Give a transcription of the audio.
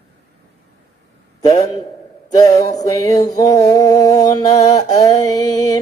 تتخذون.